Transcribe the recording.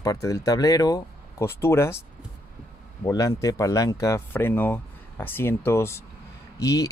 Parte del tablero, costuras, volante, palanca, freno, asientos y